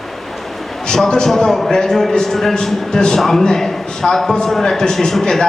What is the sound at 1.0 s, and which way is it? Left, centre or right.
Speech, left.